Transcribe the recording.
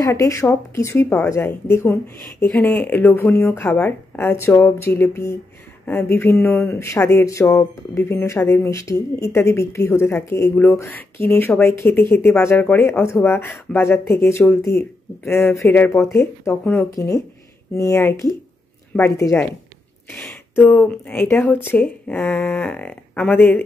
হাটে সব কিছুই পাওয়া যায়। দেখুন এখানে লোভনীয় খাবার, চপ, জিলেপি, বিভিন্ন স্বাদের চপ, বিভিন্ন স্বাদের মিষ্টি ইত্যাদি বিক্রি হতে থাকে। এগুলো কিনে সবাই খেতে খেতে বাজার করে, অথবা বাজার থেকে চলতি ফেরার পথে তখনও কিনে নিয়ে আর কি বাড়িতে যায়। তো এটা হচ্ছে আমাদের।